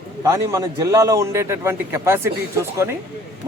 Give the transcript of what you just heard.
కానీ మన జిల్లాలో ఉండేటటువంటి కెపాసిటీ చూసుకొని.